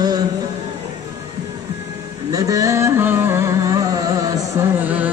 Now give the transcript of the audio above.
Ne de havası.